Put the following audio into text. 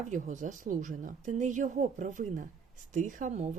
Його заслужено. Це не його провина, стиха мовила.